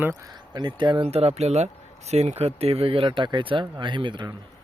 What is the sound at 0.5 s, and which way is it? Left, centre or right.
Speech, right.